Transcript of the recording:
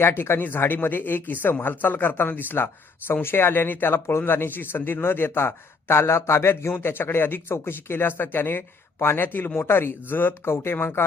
त्या ठिकाणी झाडीमध्ये एक इसम हालचाल करताना दिसला. संशय आल्याने त्याला पळून जाण्याची संधी न देता त्याला ताब्यात घेऊन त्याच्याकडे अधिक चौकशी केली असता त्याने पाण्यातील मोटारी जत, कवठेमहांकाळ.